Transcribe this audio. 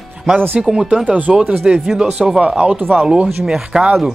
Mas assim como tantas outras, devido ao seu alto valor de mercado,